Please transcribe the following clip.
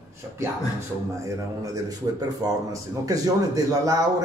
Sappiamo, insomma, era una delle sue performance in occasione della laurea.